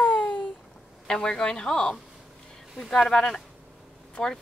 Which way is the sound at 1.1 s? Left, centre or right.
Centre.